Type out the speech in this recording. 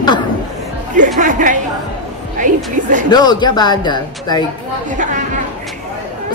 Are you please? No, kuyabanda. Like.